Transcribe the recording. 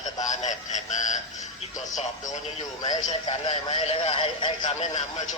รัฐบาลให้มาตรวจสอบโดรนยังอยู่ไหมใช้การได้ไหมแล้วก็ให้คำแนะนำว่าช่วง